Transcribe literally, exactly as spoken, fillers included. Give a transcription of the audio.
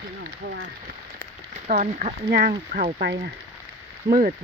พี่น้องเพราะว่า ตอนย่างเข้าไปนะ มืด